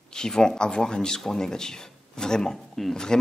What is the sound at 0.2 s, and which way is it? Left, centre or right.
Speech, centre.